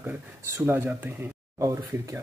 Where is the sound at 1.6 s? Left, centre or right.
Right.